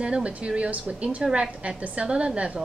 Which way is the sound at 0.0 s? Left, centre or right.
Right.